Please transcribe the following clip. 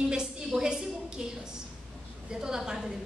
Investigo, recibo quejas de toda parte del